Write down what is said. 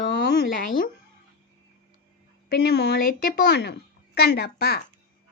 Long line. പിന്നെ മോളേറ്റ് പോകണം. കണ്ടപ്പാ.